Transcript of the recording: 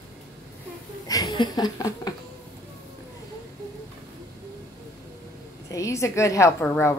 He's a good helper, Rover.